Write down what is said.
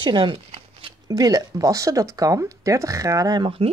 Als je hem willen wassen, dat kan. 30 graden, hij mag niet.